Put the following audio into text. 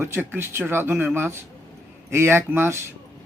হচ্ছে কৃচ্ছ সাধনের মাস। এই এক মাস।